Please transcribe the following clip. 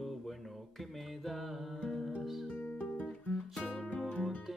Bueno que me das. Solo te